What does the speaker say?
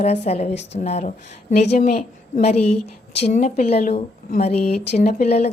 సెలవిస్తున్నారు. నిజమే, మరి చిన్నపిల్లలు.